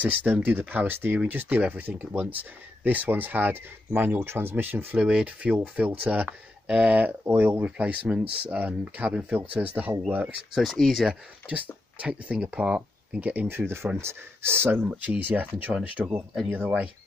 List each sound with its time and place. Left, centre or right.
0.0 s speech: right
5.0 s speech: centre
5.9 s speech: right
6.2 s speech: right
10.5 s speech: centre
11.4 s speech: right
13.2 s speech: right
13.5 s speech: right
15.7 s speech: right